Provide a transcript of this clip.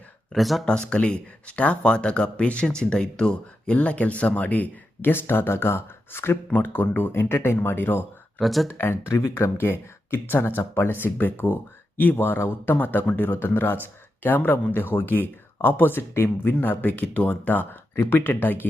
Resort ಟಾಸ್ಕಲ್ಲಿ staff ಆದಾಗ ಪೇಷನ್ಸಿಂದ ಇದ್ದು ಎಲ್ಲ ಕೆಲಸ ಮಾಡಿ, ಗೆಸ್ಟ್ ಆದಾಗ ಸ್ಕ್ರಿಪ್ಟ್ ಮಾಡಿಕೊಂಡು ಎಂಟರ್ಟೈನ್ ಮಾಡಿರೋ ರಜತ್ ಆ್ಯಂಡ್ ತ್ರಿವಿಕ್ರಮ್ಗೆ ಕಿಚ್ಚನ ಚಪ್ಪಾಳೆ ಸಿಗಬೇಕು. ಈ ವಾರ ಉತ್ತಮ ತಗೊಂಡಿರೋ ಧನರಾಜ್ ಕ್ಯಾಮ್ರಾ ಮುಂದೆ ಹೋಗಿ opposite team win ಆಗಬೇಕಿತ್ತು ಅಂತ ರಿಪೀಟೆಡ್ ಆಗಿ.